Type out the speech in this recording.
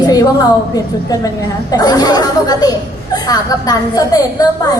ทรีพวกเราเปลี่ยนชุดกันเป็นไงคะแต่ เป็นไงคะปกติถามกับตัน stage เริ่มบ่าย